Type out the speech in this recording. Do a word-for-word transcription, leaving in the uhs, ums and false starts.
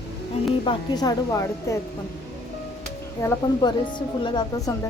आणि बाकी झाडं वाढत आहेत पण याला पण बरेचसे फुलं जातात संध्याकाळी.